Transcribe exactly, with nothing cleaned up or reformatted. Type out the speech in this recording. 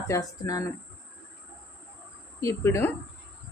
చేస్తున్నాను. ఇప్పుడు.